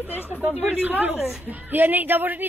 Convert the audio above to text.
Dan wordt het water. Ja, nee, dan wordt het niet.